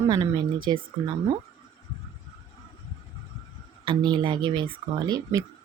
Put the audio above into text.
మనం ఎన్ని చేసుకున్నామో అన్నీ ఇలాగే వేసుకోవాలి. మీకు.